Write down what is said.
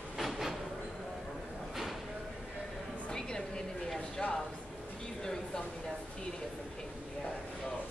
Speaking of pain in the ass jobs, he's doing something that's tedious and pain in the ass.